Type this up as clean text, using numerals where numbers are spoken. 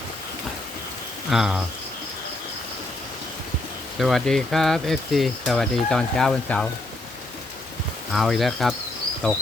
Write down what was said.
อ้าว สวัสดีครับ FC สวัสดีตอนเช้าวันเสาร์ เอาอีกแล้วครับ ตก